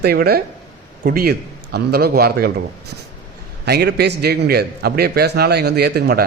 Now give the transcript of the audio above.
விட கொடியது, அந்தளவுக்கு வார்த்தைகள் இருக்கும். அவங்ககிட்ட பேசி ஜெயிக்க முடியாது. அப்படியே பேசினாலும் அவங்க வந்து ஏற்றுக்க மாட்டாங்க.